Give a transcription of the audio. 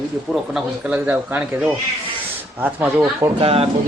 Video પૂરો કરી નાખું કલાક જાવ, કારણ કે જો હાથમાં જો ફોડકા બધું.